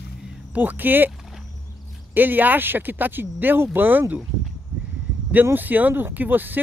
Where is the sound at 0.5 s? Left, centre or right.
Right.